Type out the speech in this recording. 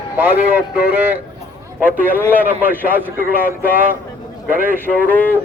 ಮಹಾದೇವಪ್ಪನವರೇ ಮತ್ತು ಎಲ್ಲ ನಮ್ಮ ಶಾಸಕರುಗಳಂತ ಗಣೇಶ್ ಅವರು.